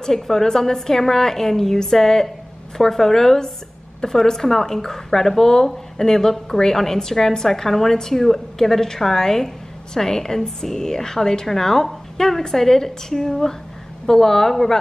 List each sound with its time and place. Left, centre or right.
0.0 s a woman's voice: centre